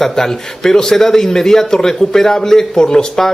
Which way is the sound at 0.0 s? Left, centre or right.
Centre.